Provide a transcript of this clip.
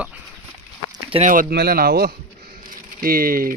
ತೆನೆ ಹೋದ್ಮೇಲೆ ನಾವು ಈ.